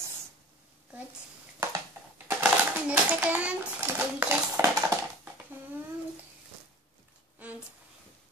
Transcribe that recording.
Good. And the second, baby chest. And.